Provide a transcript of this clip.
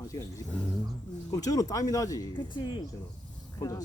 1시간 20분. 그럼 저는 땀이 나지. 그치. 저는 혼자.